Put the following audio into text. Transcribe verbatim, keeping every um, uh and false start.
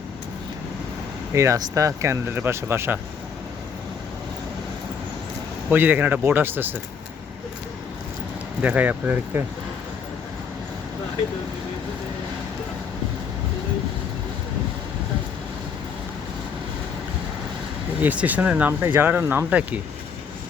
এই রাস্তা, ক্যানেলের পাশে বাসা। ওই যে দেখেন একটা বোর্ড আসতেছে, দেখাই আপনাদেরকে। এই স্টেশনের নামটা, এই জায়গাটার নামটা কি?